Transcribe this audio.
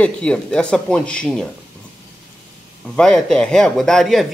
Aqui, essa pontinha vai até a régua, daria